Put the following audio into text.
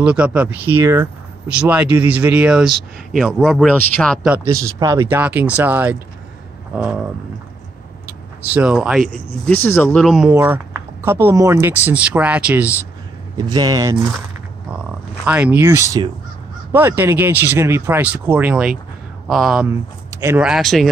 Look up here, which is why I do these videos. You know, rubrail's chopped up. This is probably docking side. So this is a little more, a couple of more nicks and scratches than I'm used to. But then again, she's going to be priced accordingly. And we're actually